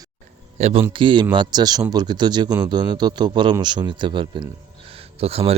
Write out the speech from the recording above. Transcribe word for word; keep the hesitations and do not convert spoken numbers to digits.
এবং কি এই মাছ চাষ সম্পর্কিত যে কোনো ধরনের তথ্য পরামর্শ নিতে পারবেন। তো খামারি।